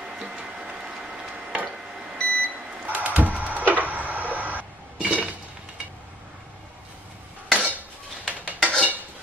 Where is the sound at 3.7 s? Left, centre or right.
Right.